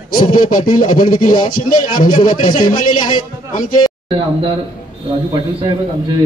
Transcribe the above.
सुखदेव पाटील, आपण देखील या. शिंदे आमचे मंत्री साहेब आलेले आहेत आमचे. आमदार राजू पाटील साहेब आहेत आमचे.